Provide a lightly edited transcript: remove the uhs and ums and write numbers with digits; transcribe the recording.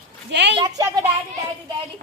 Jai. Daddy daddy daddy.